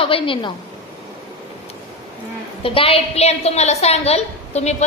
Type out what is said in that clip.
बहिणींनो, तर diet plan तुम्हाला सांगल तुम्ही पण.